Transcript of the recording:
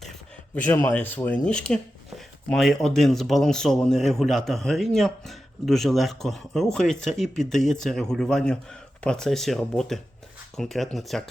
Вже має свої ніжки, має один збалансований регулятор горіння, дуже легко рухається і піддається регулюванню в процесі роботи конкретно ця.